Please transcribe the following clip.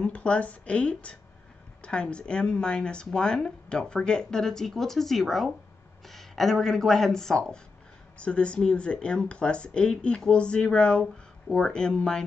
M plus 8 times m minus 1. Don't forget that it's equal to 0. And then we're going to go ahead and solve. So this means that m plus 8 equals 0, or m minus